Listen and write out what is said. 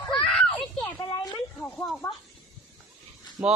ไอ้แก่ไปไรมันเขาคอกปะ บ่